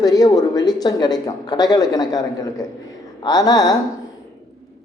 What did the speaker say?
பெரிய ஒரு வெளிச்சம் கிடைக்கும் கடகலக்கணக்காரங்களுக்கு. ஆனால்